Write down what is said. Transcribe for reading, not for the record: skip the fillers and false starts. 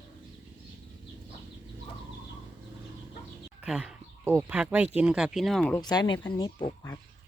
ค่ะ ปลูกผักไว้กินค่ะพี่น้องลูกซ้ายแม่พันธุ์นี้ปลูกผัก